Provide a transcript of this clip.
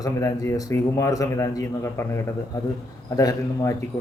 സംവിധാനം ചെയ്യുക, ശ്രീകുമാർ സംവിധാനം ചെയ്യുന്നൊക്കെ പറഞ്ഞു കേട്ടത്. അത് അദ്ദേഹത്തിൽ നിന്ന് മാറ്റിക്കൊണ്ട്.